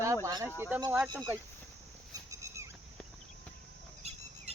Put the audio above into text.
પાના ખેતરમાં વાર તમ કઈ.